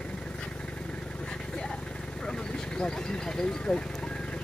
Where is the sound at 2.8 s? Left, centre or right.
Centre.